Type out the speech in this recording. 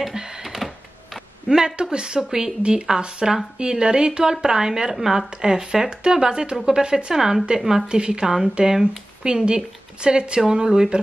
Metto questo qui di Astra, il Ritual Primer Matte Effect, base trucco perfezionante mattificante, quindi seleziono lui per